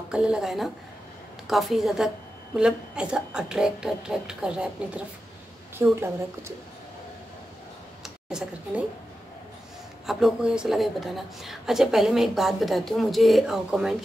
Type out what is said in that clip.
Colour लगाया ना तो काफ़ी ज़्यादा मतलब ऐसा अट्रैक्ट कर रहा है अपनी तरफ, क्यूट लग रहा है कुछ ऐसा करके। नहीं, आप लोगों को कैसा लगा ये बताना। अच्छा पहले मैं एक बात बताती हूँ, मुझे कमेंट।